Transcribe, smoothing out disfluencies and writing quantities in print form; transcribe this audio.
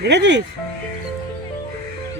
দেখেছিস?